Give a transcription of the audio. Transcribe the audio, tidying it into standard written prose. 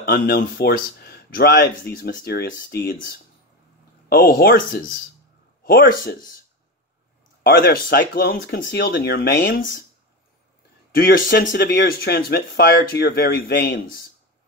Unknown force drives these mysterious steeds? Oh, horses, horses! Are there cyclones concealed in your manes? Do your sensitive ears transmit fire to your very veins?